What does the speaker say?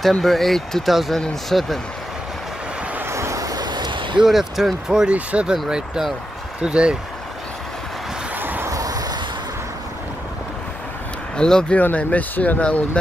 September 8, 2007. You would have turned 47 right now, today. I love you and I miss you and I will never.